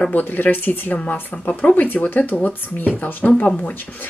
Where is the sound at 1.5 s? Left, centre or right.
Left.